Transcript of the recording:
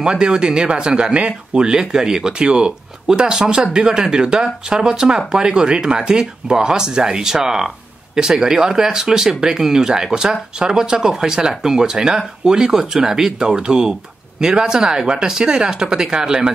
मध्यावधि निर्वाचन गर्ने उल्लेख गरिएको थियो। उता संसद विघटन विरुद्ध सर्वोच्चमा परेको रिटमाथि बहस जारी छ। यसैगरी अर्को exclusive breaking news आएको छ। सर्वोच्चको फैसला टुङ्गो छैन, ओलीको चुनावी दौडधुप। निर्वाचन आयोगबाट सिधै राष्ट्रपति कार्यालयमा।